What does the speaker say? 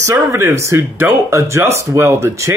Conservatives who don't adjust well to change.